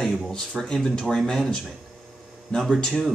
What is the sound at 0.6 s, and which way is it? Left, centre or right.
Speech, centre.